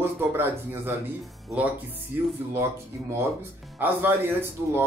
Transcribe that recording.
Duas dobradinhas ali, Loki e Sylvie, Loki e Mobius. As variantes do Loki.